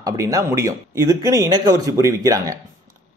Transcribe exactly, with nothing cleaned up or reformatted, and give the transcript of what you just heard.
அப்படின்னா முடியும். இதுக்குன்னு இனக்கவர்ச்சி பொறி விற்கிறாங்க.